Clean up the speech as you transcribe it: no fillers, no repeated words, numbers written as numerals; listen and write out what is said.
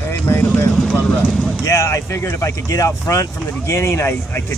Main event, quite right. Yeah, I figured if I could get out front from the beginning, I could.